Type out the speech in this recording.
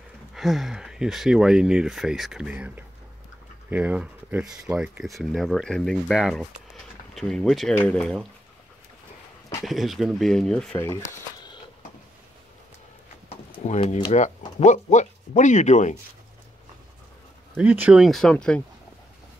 You see why you need a face command. Yeah, it's like it's a never-ending battle between which Airedale is going to be in your face when you've got... What are you doing? Are you chewing something?